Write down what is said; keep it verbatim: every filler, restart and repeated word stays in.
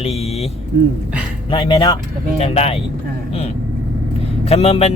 หลี อืม เนาะไอ้แม่เนาะ ก็แม่น จังได้ อ่า อืมคันมันเป็น